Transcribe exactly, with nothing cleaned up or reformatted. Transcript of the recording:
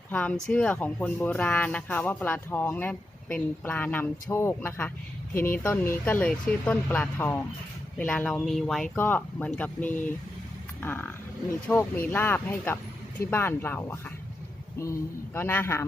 ความเชื่อของคนโบราณนะคะ ว่าปลาทองเนี่ยเป็นปลานำโชคนะคะ ทีนี้ต้นนี้ก็เลยชื่อต้นปลาทอง เวลาเรามีไว้ก็เหมือนกับมี มีโชคมีลาภให้กับที่บ้านเราอะค่ะ นี่ก็น่าหา